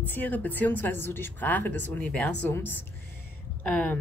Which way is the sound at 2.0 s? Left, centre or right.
Left.